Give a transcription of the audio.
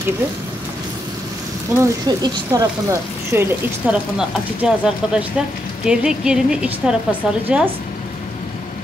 Gibi. Bunun şu iç tarafını, şöyle iç tarafını açacağız arkadaşlar. Gevrek yerini iç tarafa saracağız.